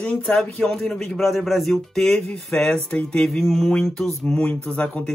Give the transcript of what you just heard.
A gente sabe que ontem no Big Brother Brasil teve festa e teve muitos, muitos acontecimentos.